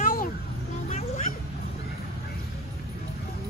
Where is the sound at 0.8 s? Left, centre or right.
Left.